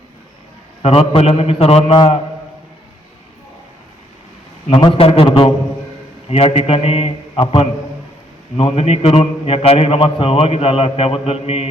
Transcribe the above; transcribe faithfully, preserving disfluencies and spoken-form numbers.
सर्वात पहिल्यांदा मी सर्वांना नमस्कार करतो. या ठिकाणी आपण नोंदणी करून या कार्यक्रमात सहभागी झाला त्याबद्दल मी.